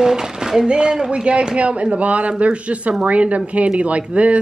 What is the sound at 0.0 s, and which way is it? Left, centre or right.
A woman's voice, right.